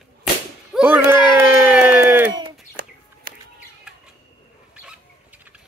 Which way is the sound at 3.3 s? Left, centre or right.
Right.